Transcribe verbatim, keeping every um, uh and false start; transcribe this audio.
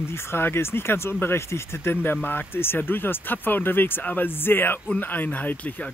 Die Frage ist nicht ganz unberechtigt, denn der Markt ist ja durchaus tapfer unterwegs, aber sehr uneinheitlich.